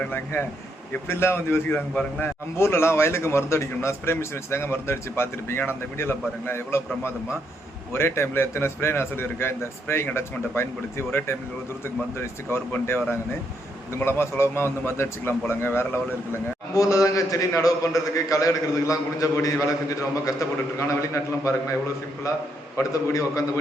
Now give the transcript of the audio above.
பாருங்களேங்க, எப்படிலாம் வந்து யோசிக்கிறாங்க பாருங்களேன். நம்ம ஊர்லலாம் வயலுக்கு மருந்து அடிக்கணும்னா ஸ்ப்ரே மிஷின் வச்சு தாங்க மருந்து அடிச்சு பார்த்துருப்பீங்க. ஆனால் அந்த வீடியோவில் பாருங்களேன், எவ்வளோ பிரமாதமாக ஒரே டைமில் எத்தனை ஸ்ப்ரே நான் சொல்லியிருக்கேன். இந்த ஸ்ப்ரேயிங் அட்டாச்மெண்ட்டை பயன்படுத்தி ஒரே டைமில் இவ்வளோ தூரத்துக்கு மருந்து அடிச்சு கவர் பண்ணிட்டே வராங்கன்னு. இது மூலமாக சுலபமாக வந்து மருந்து அடிச்சுக்கலாம் போலங்க. வேற லெவலில் இருக்குல்லங்க. நம்ம ஊரில் தாங்க செடி நடவு பண்ணுறதுக்கு, களை எடுக்கிறதுக்குலாம் குனிஞ்சபடி வேலை செஞ்சுட்டு ரொம்ப கஷ்டப்பட்டுட்டு இருக்காங்க. ஆனால் வெளிநாட்டுலாம் பாருங்களேன், எவ்வளோ சிம்பிளாக படுத்தபடி உட்காந்தபடி.